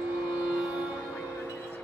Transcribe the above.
(no speech)